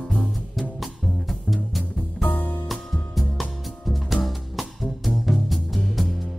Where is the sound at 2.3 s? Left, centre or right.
Left.